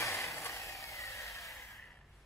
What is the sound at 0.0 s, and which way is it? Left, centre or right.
Vehicle, left.